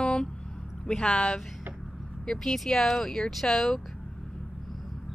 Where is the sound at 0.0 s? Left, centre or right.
Left.